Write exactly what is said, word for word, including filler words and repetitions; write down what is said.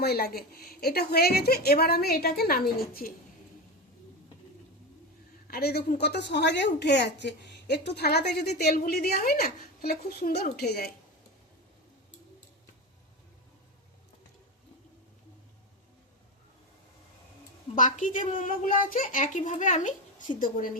লাগে। এটা হয়ে গেছে, এবার আমি এটাকে নামিয়ে নিচ্ছি। আর এই দেখুন কত সহজে উঠে যাচ্ছে। একটু থালাতে যদি তেল বুলি দেওয়া হয় না, তাহলে খুব সুন্দর উঠে যায়। বাকি যে মোমোগুলো আছে একইভাবে আমি সিদ্ধ করে নিচ্ছি।